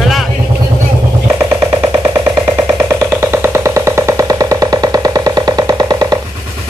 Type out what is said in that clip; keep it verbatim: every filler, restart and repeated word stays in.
Wala.